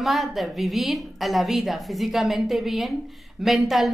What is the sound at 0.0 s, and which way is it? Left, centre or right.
A woman's voice, centre.